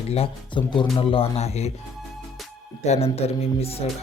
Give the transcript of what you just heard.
संपूर्ण लॉन आहे. त्यानंतर मी मिसळ.